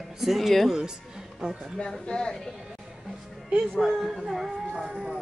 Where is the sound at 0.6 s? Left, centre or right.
Centre.